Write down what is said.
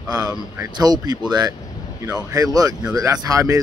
I told people that, you know, hey, look, you know, that's how I made it.